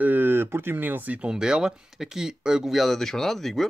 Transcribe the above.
Portimonense e Tondela. Aqui a goleada da jornada, digo eu.